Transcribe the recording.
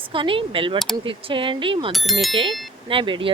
చేసుకొని bell button click చేయండి. మొదటి మీకే నా వీడియో.